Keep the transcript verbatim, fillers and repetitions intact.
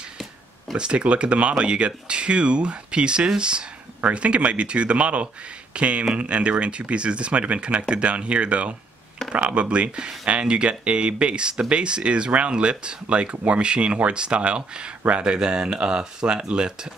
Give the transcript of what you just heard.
Let's take a look at the model. You get two pieces, or I think it might be two. The model came and they were in two pieces. This might have been connected down here though, probably. And you get a base. The base is round-lipped, like Warmachine Horde style, rather than uh, flat-lipped.